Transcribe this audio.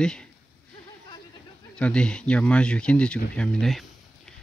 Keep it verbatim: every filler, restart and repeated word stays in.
Tadi ya ma ju khen di chu pya mi dai.